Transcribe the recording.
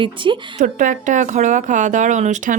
দিচ্ছি। ছোট্ট একটা ঘরোয়া খাওয়া দাওয়ার অনুষ্ঠান।